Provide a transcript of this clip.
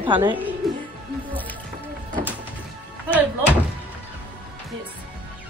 Panic. Hello vlog. It's